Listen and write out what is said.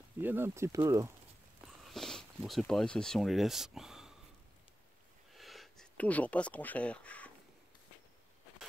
Il y en a un petit peu là. Bon, c'est pareil, celle-ci on les laisse. C'est toujours pas ce qu'on cherche.